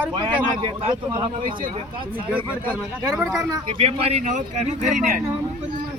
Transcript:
बयाना देतात, तुम्हाला पैसे देतात. गडबड करणार. ते व्यापारी नव्हत का घरी नाही.